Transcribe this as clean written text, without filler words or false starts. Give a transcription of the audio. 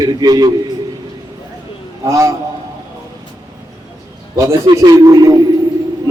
എടുക്കുകയും ആ വധശിക്ഷയിൽ നിന്നും.